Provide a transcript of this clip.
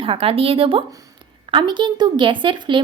ঢাকা দিয়ে দেবো। আমি কিন্তু গ্যাসের ফ্লেম